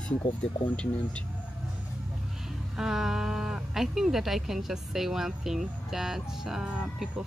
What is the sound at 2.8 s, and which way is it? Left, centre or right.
Speech, centre.